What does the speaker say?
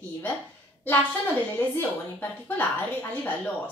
Lasciano delle lesioni particolari a livello osseo.